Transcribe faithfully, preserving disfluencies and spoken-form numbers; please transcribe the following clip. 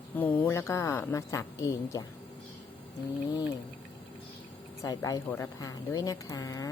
หมูแล้วก็มาสับเองจ้ะ นี่ ใส่ใบโหระพาด้วยนะคะ